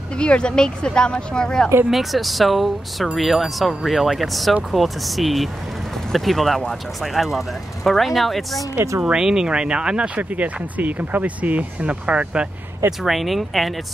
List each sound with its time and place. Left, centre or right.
0.2 s speech: centre
1.9 s speech: centre
8.7 s speech: right
9.0 s speech: centre
13.0 s speech: centre